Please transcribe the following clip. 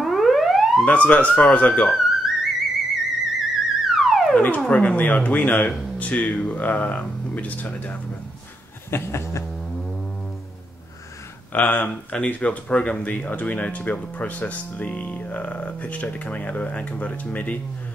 And that's about as far as I've got. I need to program the Arduino to, let me just turn it down for a minute. I need to be able to program the Arduino to be able to process the pitch data coming out of it and convert it to MIDI.